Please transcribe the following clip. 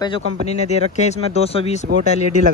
जो कंपनी ने दे रखे हैं, इसमें 220 वोल्ट LED लग।